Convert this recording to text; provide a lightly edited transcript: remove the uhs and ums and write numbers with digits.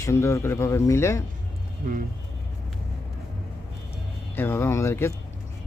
সুন্দর করে ভাবে মিলে এভাবে আমাদেরকে।